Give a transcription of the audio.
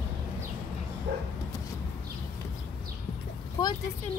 Put this in.